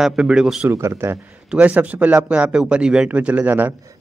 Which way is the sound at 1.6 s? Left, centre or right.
Right.